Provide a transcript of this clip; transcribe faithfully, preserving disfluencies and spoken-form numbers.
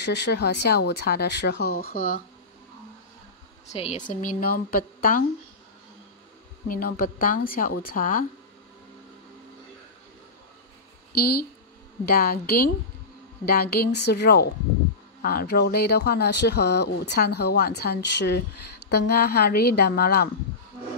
是适合下午茶的时候喝，所以也是 minum petang，minum petang 下午茶。E daging，daging 是肉啊，肉类的话呢，适合午餐和晚餐吃。Tengah hari dan malam。